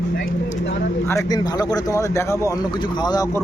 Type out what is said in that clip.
আরেকদিন ভালো করে তোমাদের দেখাবো, অন্য কিছু খাওয়া দাওয়া করবো।